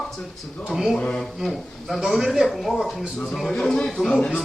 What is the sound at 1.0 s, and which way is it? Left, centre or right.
Speech, left.